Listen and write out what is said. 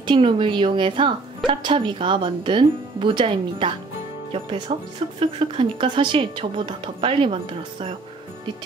Knitting loom을 이용해서 짭찹이가 만든 모자입니다. 옆에서 슥슥슥 하니까 사실 저보다 더 빨리 만들었어요.